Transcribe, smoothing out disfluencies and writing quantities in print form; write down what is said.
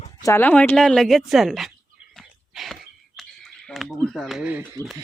चला म्हटलं लगेच चालला.